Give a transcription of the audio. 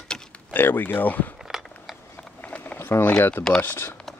There we go. Finally got it to bust.